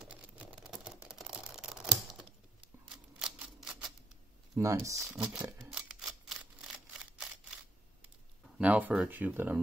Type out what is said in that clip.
Nice, okay. Now for a cube that I'm